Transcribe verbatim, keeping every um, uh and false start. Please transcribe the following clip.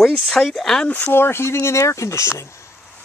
Waist height and floor heating and air conditioning.